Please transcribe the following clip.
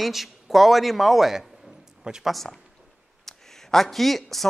Qual animal é. Pode passar. Aqui são